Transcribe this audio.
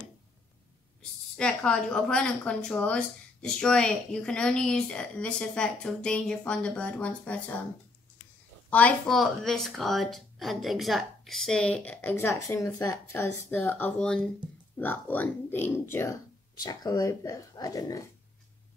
Select card your opponent controls, destroy it. You can only use this effect of Danger Thunderbird once per turn. I thought this card had the exact same effect as the other one, that one, Danger Chakaropa. I don't know.